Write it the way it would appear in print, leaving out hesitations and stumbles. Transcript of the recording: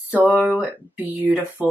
So beautiful.